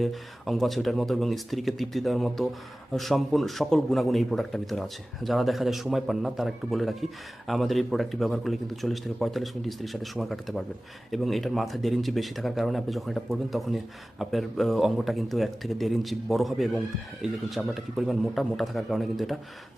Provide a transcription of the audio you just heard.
অঙ্গ আছে ওটার মতো এবং স্ত্রীকে তৃপ্তি দেওয়ার মতো সম্পূর্ণ সকল গুণাগুণ এই প্রোডাক্টটার ভিতরে আছে। যারা দেখা যায় সময় পান না তারা একটু বলে রাখি, আমাদের এই প্রোডাক্টটি ব্যবহার করলে কিন্তু 40 থেকে 45 মিনিট স্ত্রীর সাথে সময় কাটাতে পারবেন। এবং এটার মাথায় 1.5 ইঞ্চি বেশি থাকার কারণে আপনি যখন এটা পরবেন তখনই আপনার অঙ্গটা কিন্তু 1 থেকে 1.5 ইঞ্চি বড় হবে। এবং এই দেখুন চামড়াটা কী পরিমাণ মোটা মোটা থাকার কারণে কিন্তু এটা